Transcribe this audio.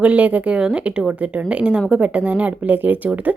മുകളിലേക്കൊക്കെ ഒന്ന് ഇട്ട് കൊടുത്തിട്ടുണ്ട്. ഇനി നമുക്ക് പെട്ടെന്ന് തന്നെ അടുപ്പിലേക്ക് വെച്ച് കൊടുത്ത്.